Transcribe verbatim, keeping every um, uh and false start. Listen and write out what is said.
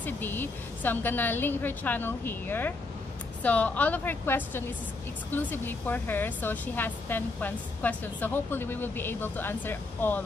D. So I'm gonna link her channel here. So all of her questions is exclusively for her. So she has ten questions. So hopefully we will be able to answer all.